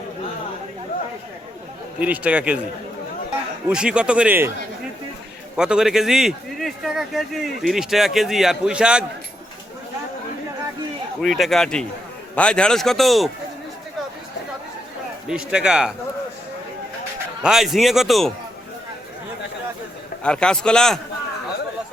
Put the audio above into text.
30 টাকা কেজি। উশি কত করে? কত করে কেজি? 30 টাকা কেজি। 30 টাকা কেজি। আর পুঁই শাক 20 টাকা আটি। ভাই, ঢেঁড়স কত? 20 টাকা। ভাই, ঝিঙে কত? আর কাঁচকলা?